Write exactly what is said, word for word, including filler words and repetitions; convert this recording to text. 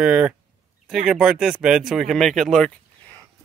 We're taking apart this bed so we can make it look.